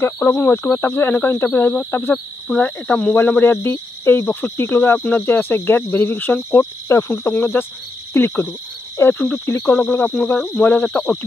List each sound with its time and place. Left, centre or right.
0.0 s cricket: left
4.3 s speech: left
6.9 s cricket: left
8.1 s speech: left
9.2 s speech: left
9.6 s cricket: left
10.6 s speech: left